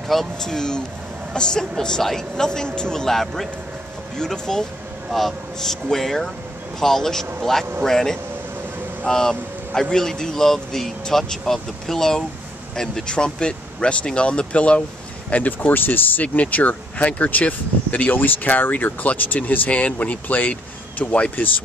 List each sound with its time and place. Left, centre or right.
0.1 s speech: centre; by 21.5 s left